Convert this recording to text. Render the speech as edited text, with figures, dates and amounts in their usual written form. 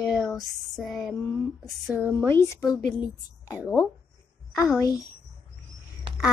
S mojí spolubydlící Elou. Ahoj.